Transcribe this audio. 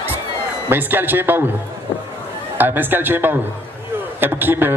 Umesikia alichoimba huyo? Umesikia alichoimba huyo? Hebu kiimbe.